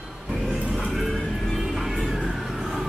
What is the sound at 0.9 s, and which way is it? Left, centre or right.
Music, centre.